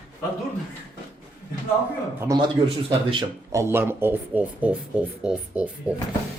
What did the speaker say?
Lan dur. Ne yapıyorsun? Tamam, hadi görüşürüz kardeşim. Allah'ım, of of of of of of of.